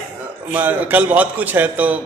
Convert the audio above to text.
कल बहुत कुछ है तो।